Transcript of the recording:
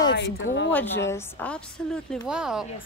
It's gorgeous. Absolutely, wow. Yes.